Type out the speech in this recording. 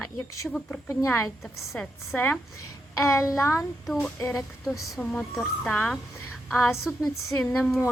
Якщо ви припиняєте все це, еланту еректосомоторта, а сутниці не можуть.